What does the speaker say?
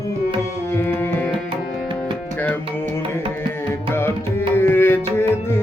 নিয়ে কেমনে কাটে যে।